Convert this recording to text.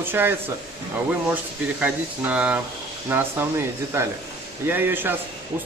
Получается, вы можете переходить на основные детали. Я ее сейчас.